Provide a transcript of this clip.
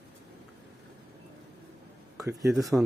47 santim.